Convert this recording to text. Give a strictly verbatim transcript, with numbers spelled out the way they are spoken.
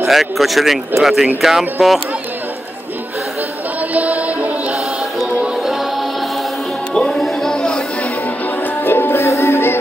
Eccoci entrati in campo.